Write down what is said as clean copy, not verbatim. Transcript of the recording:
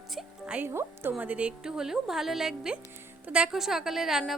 I hope তোমাদের একটু হলেও ভালো লাগবে। তো দেখো সকালে রান্না।